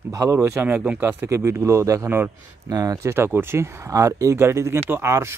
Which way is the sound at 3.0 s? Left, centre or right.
Right.